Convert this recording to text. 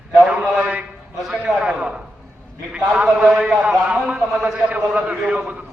त्यावरून मला एक प्रसंग आठवला. मी काल परवा एका ब्राह्मण समाजाच्या पोराचा व्हिडिओ बघत होतो.